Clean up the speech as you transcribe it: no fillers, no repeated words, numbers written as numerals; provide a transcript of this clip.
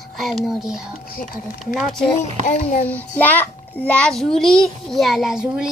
I have no idea how to pronounce it. Lazuli? Yeah, Lazuli.